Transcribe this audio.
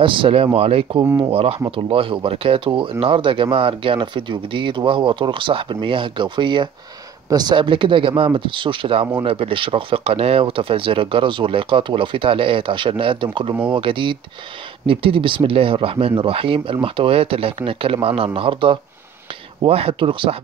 السلام عليكم ورحمة الله وبركاته. النهاردة يا جماعة رجعنا في فيديو جديد وهو طرق سحب المياه الجوفية. بس قبل كده يا جماعة ما تنسوش تدعمونا بالاشتراك في القناة وتفعيل زر الجرس واللايكات ولو في تعليقات عشان نقدم كل ما هو جديد. نبتدي بسم الله الرحمن الرحيم. المحتويات اللي هنتكلم عنها النهاردة: واحد، طرق سحب.